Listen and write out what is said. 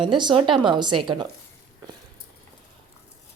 வந்து சோட்டா மாவு சேர்க்கணும்.